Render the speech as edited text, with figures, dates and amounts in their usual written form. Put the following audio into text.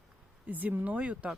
Зі мною так.